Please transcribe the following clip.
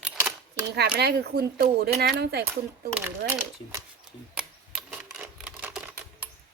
สิ่งขาดไม่ได้คือคุณตู่ด้วยนะ ต้องใส่คุณตู่ด้วย ชิมชิม